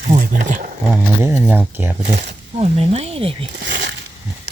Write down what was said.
โอ้ยเพิ่นจ้ะ ว่างเด้อยางแก่ไปเด้อ โอ้ยไม่เลยพี่